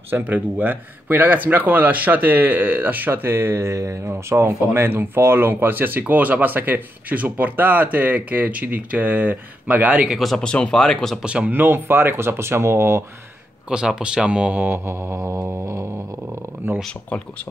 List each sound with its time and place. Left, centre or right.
0.1 s speech: right
10.1 s speech: centre
11.2 s speech: centre
11.5 s speech: right
13.7 s speech: centre; by 16.8 s right
17.1 s speech: centre